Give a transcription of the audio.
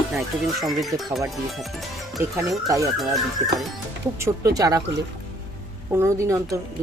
Nitrogen সমৃদ্ধ খাবার দিয়ে থাকি, এখানেও তাই আপনারা দিতে পারেন। খুব ছোট্ট চারা হলে 15 দিন অন্তর।